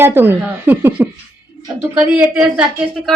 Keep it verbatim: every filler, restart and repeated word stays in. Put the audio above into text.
या तुम्ही. हो. पण तू कधी येतेस जातेस ते.